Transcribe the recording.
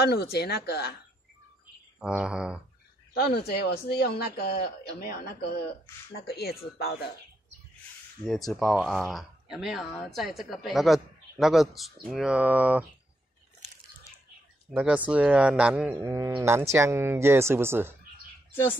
端午节那个啊。啊哈。端午节我是用那个有没有那个叶子包的？叶子包啊。有没有在这个杯？那个是南姜叶是不是？这是。